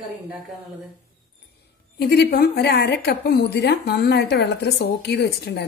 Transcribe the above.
കറി ഉണ്ടാക്കുക എന്നുള്ളത്. ഇതിലിപ്പം ഒരു അര കപ്പ് മുതിര നന്നായിട്ട് വെള്ളത്തിൽ സോക്ക് ചെയ്ത് വെച്ചിട്ടുണ്ടായിരുന്നു.